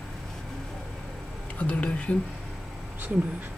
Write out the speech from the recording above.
Other direction, same direction.